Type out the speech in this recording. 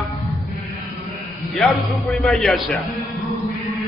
Yarzuqu liman yasha.